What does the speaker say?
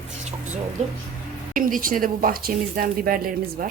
Çok güzel oldu. Şimdi içine de bu bahçemizden biberlerimiz var.